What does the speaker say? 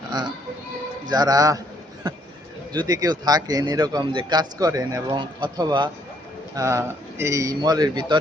যারা যদি কেউ থাকেন এরকম যে কাজ করেন এবং অথবা এই মলের ভিতর।